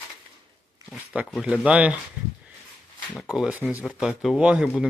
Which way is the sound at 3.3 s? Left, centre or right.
Centre.